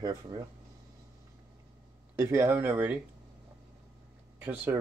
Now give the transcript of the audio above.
Hear from you. If you haven't already, consider